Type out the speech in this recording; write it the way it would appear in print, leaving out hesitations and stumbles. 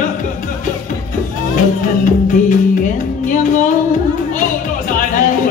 我曾的原谅我。好，多謝晒。